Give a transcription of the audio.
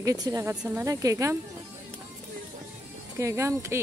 ეგეთი რაღაცა, მაგრამ გეგამ კი.